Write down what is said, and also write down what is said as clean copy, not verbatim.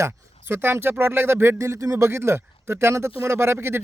स्वतः आमच्या प्लॉटला एकदा भेट दिली, तुम्ही बघितलं तर त्यानंतर तुम्हाला बऱ्यापैकी.